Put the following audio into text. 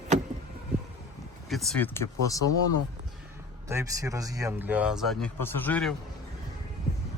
Підсвітки по салону, Type-C роз'єм для задніх пасажирів.